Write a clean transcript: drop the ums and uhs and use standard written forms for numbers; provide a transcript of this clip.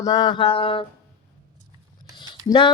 नमः।